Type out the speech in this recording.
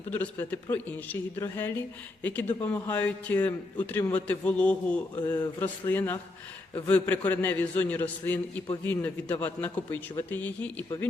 Буду розповідати про інші гідрогелі, які допомагають утримувати вологу в рослинах, в прикореневій зоні рослин і повільно віддавати, накопичувати її і повільно.